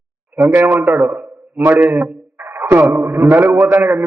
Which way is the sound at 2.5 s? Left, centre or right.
Right.